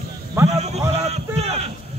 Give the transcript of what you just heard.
Mana bu holatni.